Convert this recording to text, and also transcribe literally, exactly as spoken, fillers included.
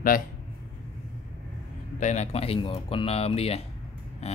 Đây, đây là cái ngoại hình của con âm ly này.